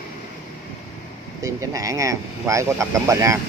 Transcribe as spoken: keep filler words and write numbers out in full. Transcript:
Tim chính hãng nha, không phải của Tập Cận Bình nha.